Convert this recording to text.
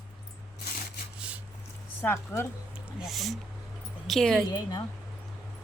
साखर आणि आपण आता ही केळ. केळी आहे ना.